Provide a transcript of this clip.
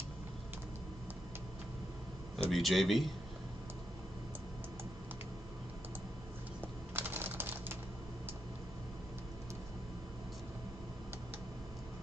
That'd be JV.